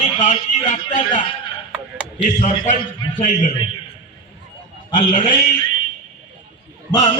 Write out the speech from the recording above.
કાળજી રાખતા હતા એ સરપંચ ઘૂસાઈ ગયો. આ લડાઈમાં.